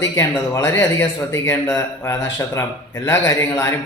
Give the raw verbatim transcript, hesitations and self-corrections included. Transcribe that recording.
ശ്രദ്ധിക്കേണ്ടത്, വളരെയധികം ശ്രദ്ധിക്കേണ്ട നക്ഷത്രം. എല്ലാ കാര്യങ്ങളും ആരും.